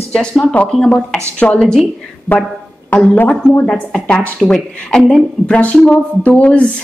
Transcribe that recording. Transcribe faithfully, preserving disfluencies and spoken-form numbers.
Just not talking about astrology, but a lot more that's attached to it. And then brushing off those.